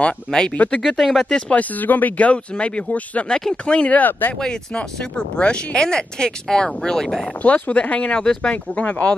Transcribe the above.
But maybe. But the good thing about this place is there's going to be goats and maybe a horse or something that can clean it up. That way it's not super brushy and that ticks aren't really bad. Plus, with it hanging out of this bank, we're going to have all